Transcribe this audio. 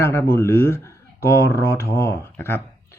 ร่างรัฐธรรมนูญหรือกรทนะครับ